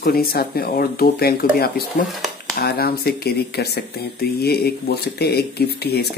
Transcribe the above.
को नहीं, साथ में और दो पेन को भी आप इसमें आराम से कैरी कर सकते हैं। तो ये एक बोल सकते हैं एक गिफ्ट ही है इसके।